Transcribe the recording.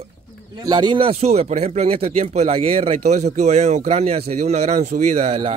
La harina sube, por ejemplo, en este tiempo de la guerra y todo eso que hubo allá en Ucrania, se dio una gran subida.